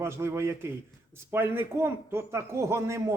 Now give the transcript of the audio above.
Важливо який, з пальником, то такого немає.